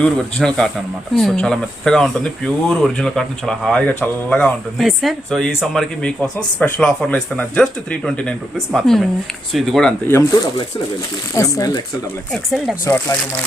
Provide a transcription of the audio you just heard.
Pure original cotton అనమాట. So చాలా మెత్తగా ఉంటుంది. Pure original cotton, చాలా హాయిగా చల్లగా ఉంటుంది. Yes, sir. So ఈ సమ్మర్ కి మీకోసం స్పెషల్ ఆఫర్ లో ఇస్తున్నా, జస్ట్ ₹329 మాత్రమే. సో ఇది కూడా అంతే, M to XXL available, M, L, XL, double XL. XL, double. So అట్లాగే మనం.